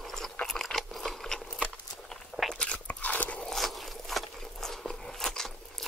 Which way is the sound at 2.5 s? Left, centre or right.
Centre.